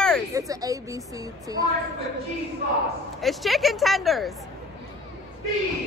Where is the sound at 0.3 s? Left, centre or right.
Centre.